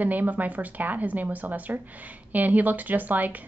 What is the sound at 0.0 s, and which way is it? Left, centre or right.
A woman's voice, right.